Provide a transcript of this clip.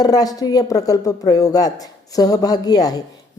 आंतरराष्ट्रीय प्रकल्प प्रयोगात सहभागी आहे.